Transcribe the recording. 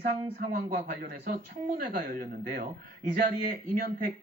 이상 상황과 관련해서 청문회가 열렸는데요. 이 자리에 임현택